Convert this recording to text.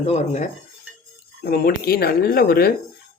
வருங்க. நம்ம முடிக்கு நல்ல ஒரு